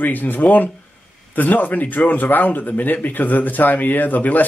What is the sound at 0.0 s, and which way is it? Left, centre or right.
Speech, left.